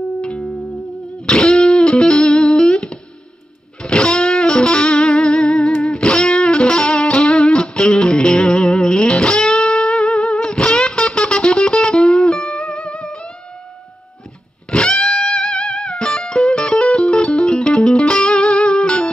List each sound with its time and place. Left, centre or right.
0.2 s music: left
14.7 s music: centre